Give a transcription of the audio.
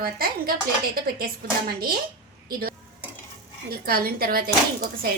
తర్వాత ఇంకా ప్లేట్ అయితే పెట్టేసుకుందామండి. ఇది ఇంకా కాలిన తర్వాత అయితే ఇంకొక సైడ్.